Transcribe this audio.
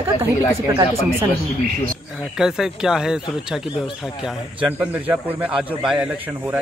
कहीं भी किसी प्रकार की समस्या नहीं है। कैसे क्या है सुरक्षा की व्यवस्था क्या है? जनपद मिर्जापुर में आज जो बाय इलेक्शन हो रहा है।